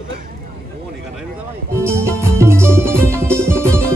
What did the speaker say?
ඕනේ කරන්නේ තමයි.